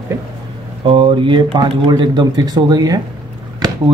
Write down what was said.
और ये 5 वोल्ट एकदम फिक्स हो गई है।